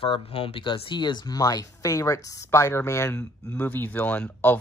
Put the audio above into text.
Far From Home because he is my favorite Spider-Man movie villain of